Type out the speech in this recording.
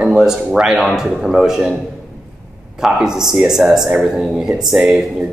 Enlist right onto the promotion, copies the CSS, everything, you hit save, and you're